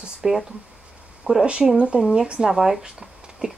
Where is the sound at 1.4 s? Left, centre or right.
Right.